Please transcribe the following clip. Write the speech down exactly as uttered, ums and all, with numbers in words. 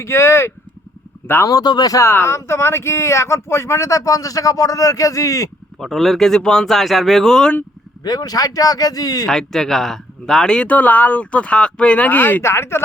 গে। দামও তো বেশাল। দাম তো মানে কি, এখন পৌষ মাসে তাই পঞ্চাশ টাকা পটলের কেজি। পটলের কেজি পঞ্চাশ, আর বেগুন? বেগুন ষাট টাকা কেজি। ষাট টাকা। দাড়ি তো লাল তো থাকবেই নাকি? দাড়ি তো।